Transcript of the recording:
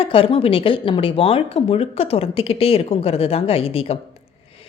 கர்ம வினைகள் நம்முடைய வாழ்க்கை முழுக்க துரத்திக்கிட்டே இருக்குங்கிறது தாங்க ஐதீகம்.